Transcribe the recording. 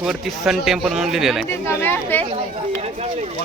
वरती sun temple म्हणून लिहिलेलं आहे.